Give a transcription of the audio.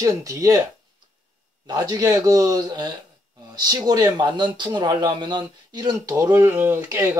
뒤에 나중에 그 시골에 맞는 풍을 하려면은 이런 돌을 깨.